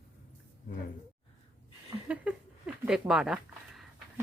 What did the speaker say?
เด็กบอดเหรอ?